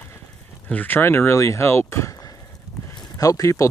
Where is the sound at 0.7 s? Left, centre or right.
Left.